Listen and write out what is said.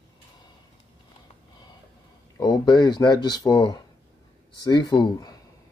Old Bay is not just for seafood.